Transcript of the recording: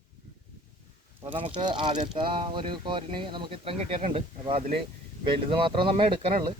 അപ്പോൾ നമുക്ക് ആദ്യത്തെ ഒരു കോരിന് നമുക്ക് ഇത്രയും കിട്ടിയിട്ടുണ്ട്. അപ്പോൾ അതിൽ വലുത് മാത്രം നമ്മൾ എടുക്കാനുള്ളൂ.